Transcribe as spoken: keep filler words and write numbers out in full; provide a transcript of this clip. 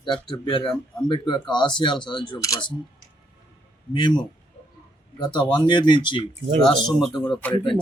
Doctor BR Ambedkar యొక్క ఆశయాలు సాధించడం కోసం మేము గత వన్ ఇయర్ నుంచి రాష్ట్రం మొత్తం కూడా పర్యటన.